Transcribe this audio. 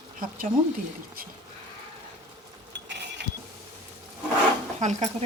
Half চামচ দিয়ে দিচ্ছি। হালকা করে।